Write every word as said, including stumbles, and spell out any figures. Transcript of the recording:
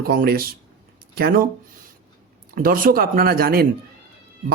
কংগ্রেস। কেন দর্শক, আপনারা জানেন।